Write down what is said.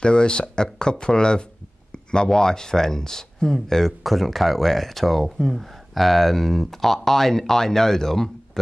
There was a couple of my wife's friends who couldn't cope with it at all. I know them.